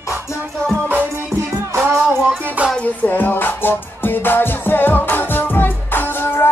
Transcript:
Now come on, baby, keep on walking by yourself. Walk it by yourself to the right, to the right.